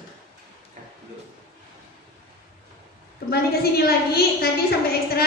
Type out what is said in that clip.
Kembali ke sini lagi, tadi sampai ekstra.